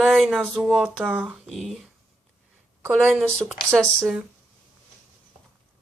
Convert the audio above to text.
Kolejna złota i kolejne sukcesy.